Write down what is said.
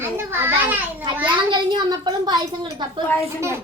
അതാണ്. കല്യാണം കഴിഞ്ഞ് വന്നപ്പോഴും പായസം കൊടുത്തപ്പോൾ. പായസം.